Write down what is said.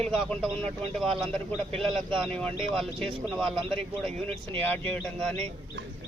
కాకుండా ఉన్నటువంటి వాళ్ళందరికీ కూడా పిల్లలకు కానివ్వండి, వాళ్ళు చేసుకున్న వాళ్ళందరికీ కూడా యూనిట్స్ని యాడ్ చేయడం కానీ.